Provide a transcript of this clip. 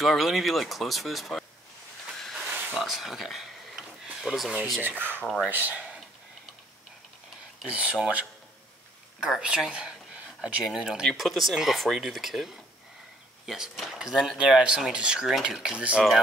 Do I really need to be like close for this part? Pause. Okay. What is amazing? Jesus Christ. This is so much grip strength. I genuinely don't think. You put this in before you do the kit? Yes, because then there I have something to screw into, because this is now.